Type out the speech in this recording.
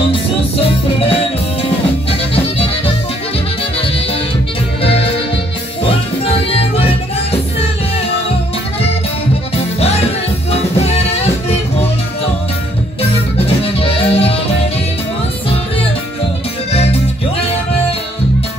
Su sombrero. Cuando llegó el carcelero a recoger el difunto, Pedro le dijo sonriendo: yo llamé.